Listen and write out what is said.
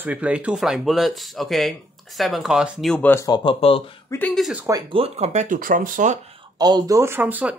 We play 2 Flying Bullets, okay, 7 cost, new burst for purple. We think this is quite good compared to Trump Sword, although Trump Sword